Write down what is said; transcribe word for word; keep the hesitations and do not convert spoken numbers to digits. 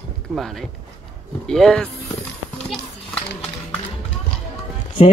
Come on, eh? Yes.